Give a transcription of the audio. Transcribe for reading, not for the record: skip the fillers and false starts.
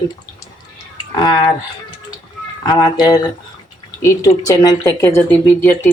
আর আমাদের YouTube channel থেকে যদি ভিডিওটি